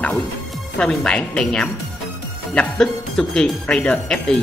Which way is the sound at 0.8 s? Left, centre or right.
Centre.